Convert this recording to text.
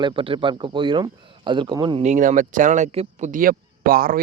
பற்றி பார்க்க போகிறோம். அதற்கு முன் நீங்கள் நம்ம சேனலுக்கு புதிய பார்வை.